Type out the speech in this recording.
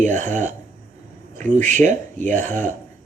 ಋಷಯಃ.